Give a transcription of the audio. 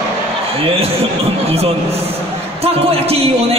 예, 우선 たこ焼きをね。